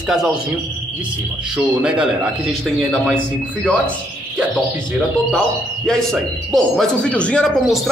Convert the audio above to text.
Casalzinho de cima. Show, né, galera? Aqui a gente tem ainda mais 5 filhotes, que é topzera total. E é isso aí. Bom, mas o videozinho era pra mostrar.